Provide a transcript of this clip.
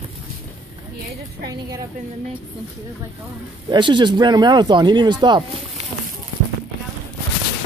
Yeah, just trying to get up in the mix, and she was like, oh. That shit just ran a marathon. He didn't even stop.